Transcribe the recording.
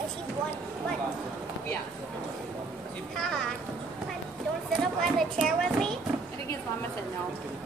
She's 1 month. Yeah. Haha. You want to sit up on the chair with me? I think his mama said no.